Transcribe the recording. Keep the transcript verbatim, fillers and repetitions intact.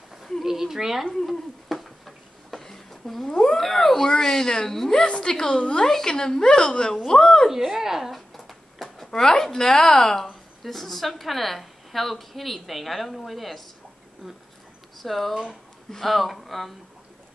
Adrian? Woo! We're in a mystical lake in the middle of the woods. Yeah. Right now. This is some kind of Hello Kitty thing. I don't know what it is. Mm. So, oh, um.